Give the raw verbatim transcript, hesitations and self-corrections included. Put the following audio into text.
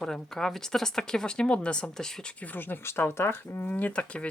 Foremka. Wiecie, teraz takie właśnie modne są te świeczki w różnych kształtach. Nie takie, wiecie,